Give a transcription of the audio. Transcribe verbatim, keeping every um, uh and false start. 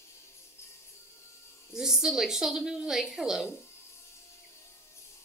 Just the like shoulder move, like, hello.